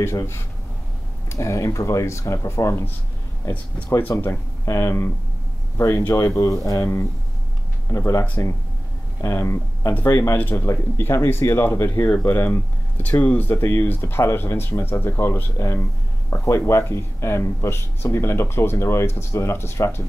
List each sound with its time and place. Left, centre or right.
0.0 s speech: left
4.2 s speech: left
6.6 s speech: left
7.9 s speech: left
13.6 s speech: left